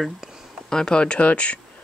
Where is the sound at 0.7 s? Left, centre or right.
Centre.